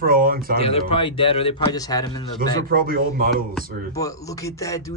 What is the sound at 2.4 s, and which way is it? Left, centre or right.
A man's voice, right.